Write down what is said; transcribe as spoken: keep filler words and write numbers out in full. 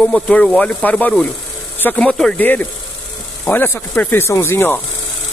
O motor, o óleo para o barulho. Só que o motor dele, olha só que perfeiçãozinho, ó.